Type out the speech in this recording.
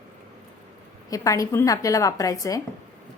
हे पाणी पुन्हा आपल्याला वापरायचं आहे.